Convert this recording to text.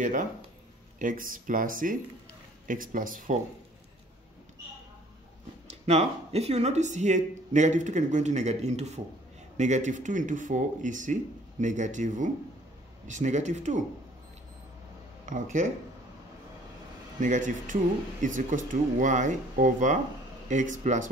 Together, x plus 4. Now, if you notice here, negative 2 can go into negative into 4. Negative 2 into 4 is negative 2. Okay? Negative 2 is equals to y over x plus.